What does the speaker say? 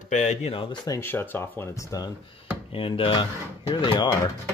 Bed, you know, this thing shuts off when it's done. And here they are.